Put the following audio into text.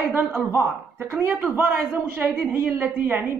أيضا الفار، تقنية الفار أعزائي المشاهدين هي التي يعني.